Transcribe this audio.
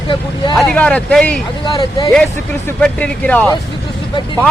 அதிகாரத்தை இயேசு கிறிஸ்து பெற்றிருக்கிறார்.